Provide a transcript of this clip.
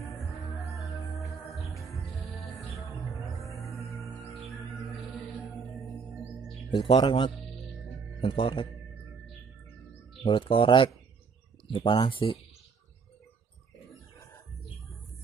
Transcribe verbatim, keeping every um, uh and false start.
Wit korek, Mat. Wit korek. Mulut korek. Dipanasi.